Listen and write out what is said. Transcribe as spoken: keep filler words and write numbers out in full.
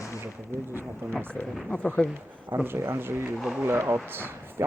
Dużo powiedzieć, natomiast Okej. No trochę Andrzej, Andrzej w ogóle od w